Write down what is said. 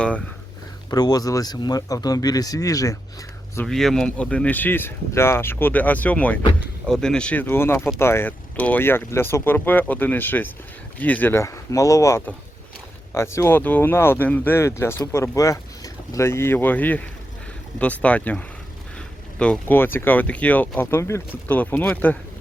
Привозились автомобілі свіжі з об'ємом 1,6 для Шкоди А7 1,6 двигуна хватає, то як для Супер Б 1,6 дізеля маловато. А цього двигуна 1,9 для Супер Б для її ваги достатньо. То кого цікавить такий автомобіль, телефонуйте.